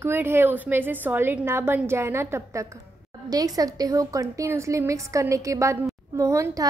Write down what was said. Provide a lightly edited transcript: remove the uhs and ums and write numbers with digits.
Liquid है उसमें से सॉलिड ना बन जाए ना तब तक। आप देख सकते हो कंटिन्यूसली मिक्स करने के बाद मोहनथाल